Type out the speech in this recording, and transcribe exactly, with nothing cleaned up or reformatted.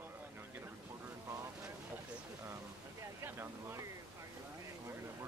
You know, get a reporter involved. Okay. Um, down the road. And we're gonna work.